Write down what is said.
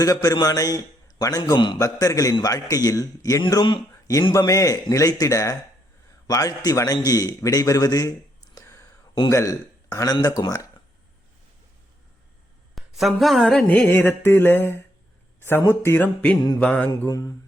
முருகப்பெருமானை வணங்கும் பக்தர்களின் வாழ்க்கையில் என்றும் இன்பமே நிலைத்திட வாழ்த்தி வணங்கி விடைபெறுவது உங்கள் ஆனந்தகுமார். சம்ஹார நேரத்தில் சமுத்திரம் பின்வாங்கும்.